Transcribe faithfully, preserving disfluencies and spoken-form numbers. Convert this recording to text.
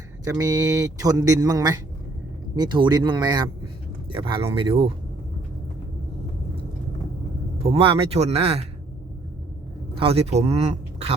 จะมีชนดินบ้างไหม มีถูดินบ้างไหมครับ เดี๋ยวพาลงไปดู ผมว่าไม่ชนนะ เท่าที่ผมขับ